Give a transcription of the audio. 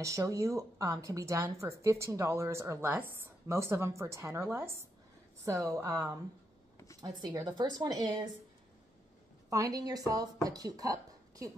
Show you can be done for $15 or less. Most of them for 10 or less. So let's see here. The first one is finding yourself a cute cup, cute.